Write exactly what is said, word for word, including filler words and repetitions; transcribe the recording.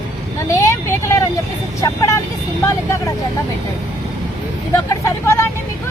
నన్ను ఏం పీకలేరు అని చెప్పేసి చెప్పడానికి సింబాలిక్ గా అక్కడ జెండా పెట్టాడు. ఇదొక్కటి సరిపోదా అండి మీకు?